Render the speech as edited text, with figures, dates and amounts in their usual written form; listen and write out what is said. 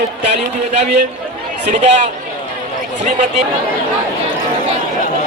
તાલીઓથી વધાવીએ. Shrimati.